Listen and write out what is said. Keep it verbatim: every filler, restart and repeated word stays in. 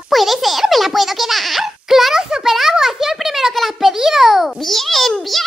¿Puede ser? ¿Me la puedo quedar? ¡Claro, Super Abo! Ha sido el primero que la has pedido. ¡Bien, bien!